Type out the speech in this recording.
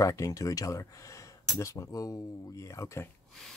Attracting to each other. This one, oh yeah, okay.